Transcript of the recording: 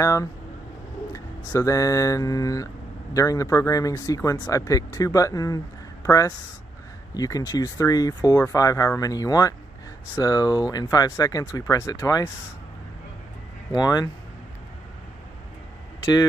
Down. So then during the programming sequence, I pick 2 button press. You can choose 3, 4, 5, however many you want. So in 5 seconds, we press it twice. 1, 2.